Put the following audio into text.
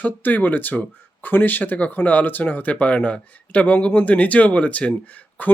সত্যই বলেছ, খুনির সাথে কখনো আলোচনা হতে পারে না। এটা বঙ্গবন্ধু নিজেও বলেছেন।